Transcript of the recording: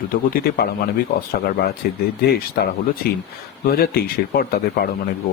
দ্রুতগতিতে পারমাণবিক অস্ত্রাগার বাড়াচ্ছে যে দেশ, তারা হলো চীন। 2023-এর পর তাদের পারমাণবিক